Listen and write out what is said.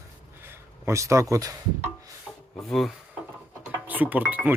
Ось так от в супорт, ну,